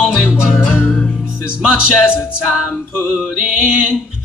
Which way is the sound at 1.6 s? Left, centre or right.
Right.